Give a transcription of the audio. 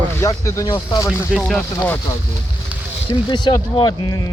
Як ти до нього ставишся, що воно себе 70 Вт. показує? 70 Вт.